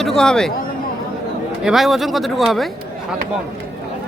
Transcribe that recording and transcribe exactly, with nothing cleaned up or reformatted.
কতটুকু হবে এ ভাই? ওজন কতটুকু হবে? সাত মন।